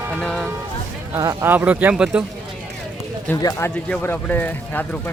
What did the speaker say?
અને આ આપણો કેમ્પ હતો, કેમ કે આ જગ્યા પર આપણે રાત રોકાણ.